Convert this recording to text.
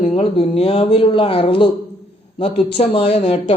നിങ്ങൾ ദുന്യാവിലുള്ള അറള് എന്ന തുച്ഛമായ നേട്ടം.